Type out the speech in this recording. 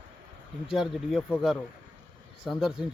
Incharge DFO గారు సందర్శించి.